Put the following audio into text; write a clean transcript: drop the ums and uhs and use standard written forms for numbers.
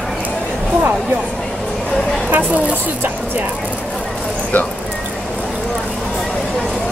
不好用，它似乎是涨价。对啊。